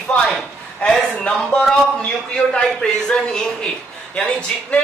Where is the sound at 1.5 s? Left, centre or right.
Centre.